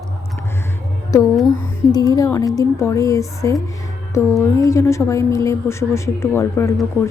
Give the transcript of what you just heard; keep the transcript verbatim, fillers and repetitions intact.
তো দিদিরা অনেকদিন পরে এসছে, তো এই জন্য সবাই মিলে বসে বসে একটু গল্প টল্প করছে।